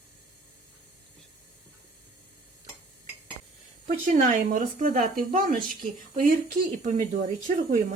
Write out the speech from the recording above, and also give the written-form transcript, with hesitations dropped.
Починаємо розкладати в баночки огірки і помідори. Чергуємо.